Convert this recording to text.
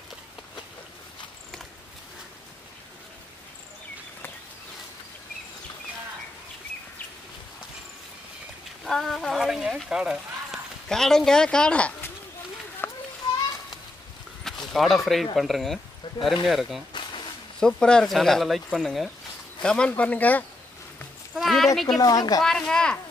காடைங்க, காடை. காடைங்க, காடை. காடை ஃப்ரை பண்ணுறேங்க, அருமையாக இருக்கும். சூப்பராக இருக்குங்க. சேனலை லைக் பண்ணுங்க, கமெண்ட் பண்ணுங்க. வீடியோக்குள்ள வாங்க. பாருங்க.